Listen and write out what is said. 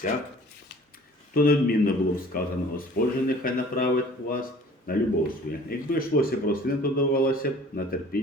То неодмінно було б сказано: Господь же нехай направить вас на любов свою. Якби йшлося про сина, то давалося б на терпіння.